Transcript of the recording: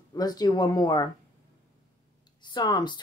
Let's do one more. Psalms.